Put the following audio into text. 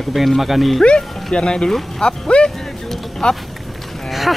Aku pengen makan nih. Biar naik dulu. Up, wih. Up.